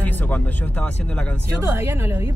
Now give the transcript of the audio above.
Eso, cuando yo estaba haciendo la canción. Yo todavía no lo vi.